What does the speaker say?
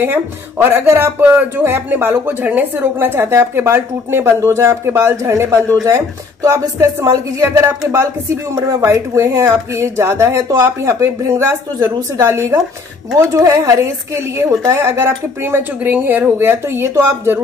हैं। और अगर आप जो है अपने बालों को झड़ने से रोकना चाहते हैं, आपके बाल टूटने बंद हो जाए, आपके बाल झड़ने बंद हो जाए, तो आप इसका इस्तेमाल कीजिए। अगर आपके बाल किसी भी उम्र में व्हाइट हुए हैं, आपकी एज ज्यादा है, तो आप यहाँ पे भृंगराज तो जरूर से डालिएगा, वो जो है हर एज के लिए होता है। अगर आपके premature greying hair हो गया तो ये तो आप जरूर।